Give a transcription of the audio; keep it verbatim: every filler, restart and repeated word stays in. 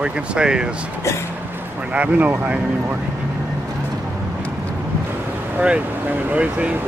All we can say is we're not in Ojai anymore. All right, kind of noisy.